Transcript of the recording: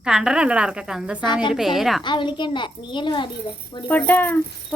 കണ്ടനല്ലടാ ആർക്ക, കന്ദസ്വാമി ഒരു പേരാ. ആ വിളിക്കണ്ട, നീയല്ലേ പാടിയത്. പൊട്ടാ.